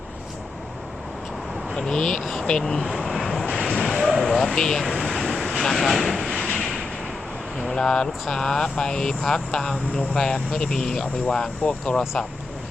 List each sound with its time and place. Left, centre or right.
1.7 s speech: centre
2.8 s vehicle: centre
3.7 s a sound: centre
4.1 s a sound: centre
4.5 s speech: centre
5.0 s vehicle: centre
5.6 s speech: centre
6.2 s vehicle: left
7.8 s speech: centre